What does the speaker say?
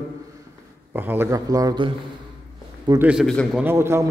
Bahalı qapılardır. Burada isə bizim qonaq otağımız.